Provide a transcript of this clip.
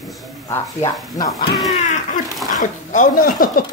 Ah, yeah, no. Ah, ouch, ouch. Oh no.